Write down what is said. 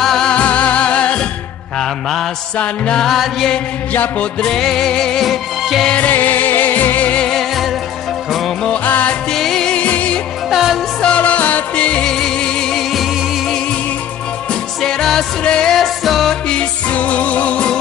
Jamás a nadie ya podré querer como a ti, tan solo a ti. Serás rezo y.